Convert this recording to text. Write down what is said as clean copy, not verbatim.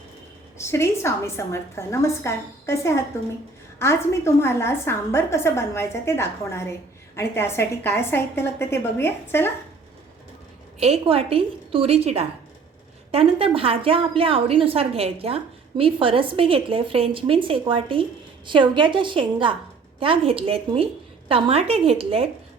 श्री स्वामी समर्थ. नमस्कार, कसे आहात तुम्ही? आज मी तुम्हाला सांबर कसं बनवायचं ते दाखवणार आहे आणि त्यासाठी काय साहित्य लागतं ते बघूया. चला. एक वाटी तुरीची डाळ, त्यानंतर भाज्या आपल्या आवडीनुसार घ्यायच्या. मी फरसबी घेतले, फ्रेंच बीन्स एक वाटी, शेवग्याच्या शेंगा त्या घेतल्यात मी, टमाटे घेतलेत.